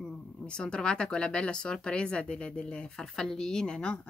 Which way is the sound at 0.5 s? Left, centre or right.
Centre.